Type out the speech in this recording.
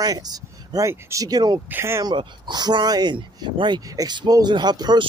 Right? She get on camera crying, right? Exposing her personal.